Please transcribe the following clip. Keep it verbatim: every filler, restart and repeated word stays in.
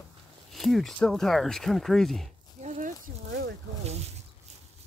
Huge cell towers, kind of crazy. Yeah, that's really cool.